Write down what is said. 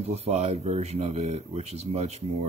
Simplified version of it, which is much more